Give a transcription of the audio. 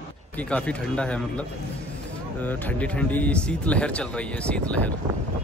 कि काफ़ी ठंडा है, मतलब ठंडी ठंडी शीतलहर चल रही है, शीतलहर।